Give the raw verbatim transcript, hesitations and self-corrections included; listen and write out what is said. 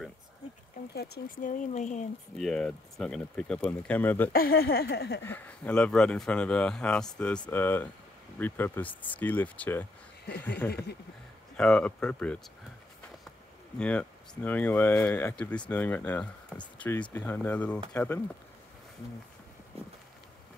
Look, I'm catching snow in my hands. Yeah, it's not going to pick up on the camera, but I love right in front of our house there's a repurposed ski lift chair. How appropriate. Yeah, snowing away, actively snowing right now. There's the trees behind our little cabin.